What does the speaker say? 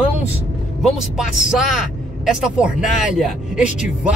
Irmãos, vamos passar esta fornalha, este